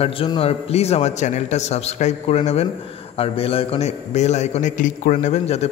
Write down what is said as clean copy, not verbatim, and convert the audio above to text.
তার জন্য আর প্লিজ আমার চ্যানেলটা সাবস্ক্রাইব করে নেবেন আর বেল আইকনে ক্লিক করে নেবেন, যাতে।